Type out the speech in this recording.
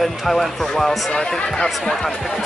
In Thailand for a while, so I think I have some more time to pick up.